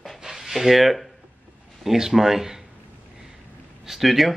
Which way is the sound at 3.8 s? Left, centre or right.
Centre.